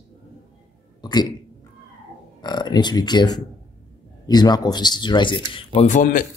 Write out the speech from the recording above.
Okay, need to be careful. This is mark of 62 right here. But before